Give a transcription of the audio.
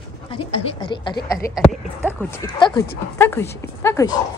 अरे अरे अरे अरे अरे अरे, इतना खुश, इतना खुश, इतना खुश, इतना खुश।